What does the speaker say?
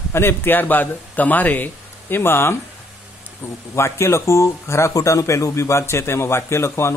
અને ત્યારબાદ તમારે એમાં વાક્ય લખવું. ખરા ખોટાનું પહેલું વિભાગ છે, તેમાં વાક્ય લખવાનું.